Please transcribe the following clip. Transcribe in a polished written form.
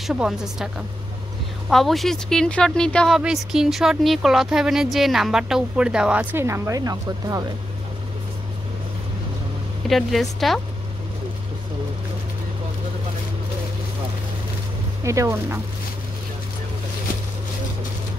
150 টাকা। অবশ্যই স্ক্রিনশট নিতে হবে। স্ক্রিনশট নিয়ে ক্লথ হ্যাভেনের যে নাম্বারটা উপরে দেওয়া আছে, ওই নাম্বারে নক করতে হবে। এটা ড্রেসটা, এটা ওড়না।